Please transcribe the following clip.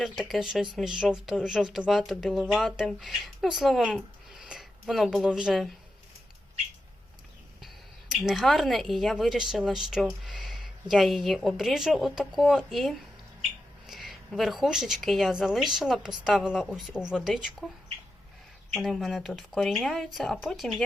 Таке щось між жовтувато-білуватим. Ну, словом, воно було вже негарне, і я вирішила, що я її обріжу отако, і верхушечки я залишила, поставила ось у водичку. Вони в мене тут вкоріняються, а потім я